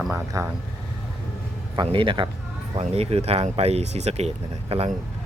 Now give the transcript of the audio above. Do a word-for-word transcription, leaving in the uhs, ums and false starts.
มาทาง ฝั่งนี้นะครับ ฝั่งนี้คือทางไปศรีสะเกษนะครับกำลัง